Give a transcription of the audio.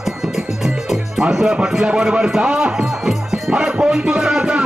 असं म्हटल्याबरोबर जा, अरे कोण तुझा राजा?